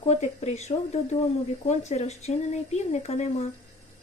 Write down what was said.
Котик прийшов додому, віконце розчинене, й півника нема.